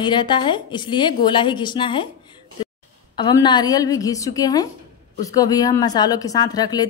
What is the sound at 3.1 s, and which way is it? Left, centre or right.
A woman's voice, centre.